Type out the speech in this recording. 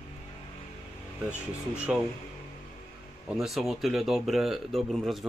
Też się suszą. One są o tyle dobre, dobrym rozwiązaniem.